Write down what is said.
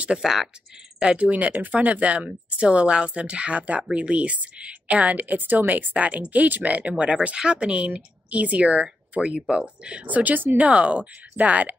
The fact that doing it in front of them still allows them to have that release, and it still makes that engagement and whatever's happening easier for you both. So just know that.